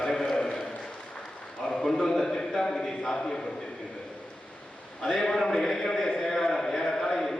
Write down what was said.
தலைவர் அவர்கள் அவர் கொண்டு வந்த திட்டம் இதை சாத்தியப்படுத்தியிருக்கின்றது. அதே போல நம்முடைய இளைஞருடைய செயலாளர் ஏறத்தாழ.